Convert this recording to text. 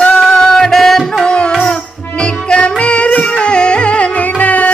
తోడను నిక్కమెరిగిన.